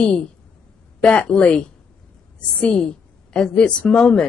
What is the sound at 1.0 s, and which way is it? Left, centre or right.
Speech, centre.